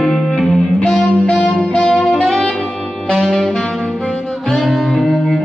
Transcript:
(no speech)